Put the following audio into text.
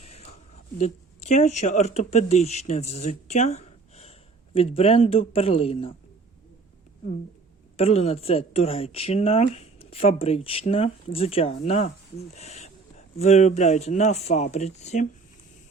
Дитяче ортопедичне взуття від бренду Перлина. Перлина — це Туреччина, фабричне взуття виробляється на фабриці.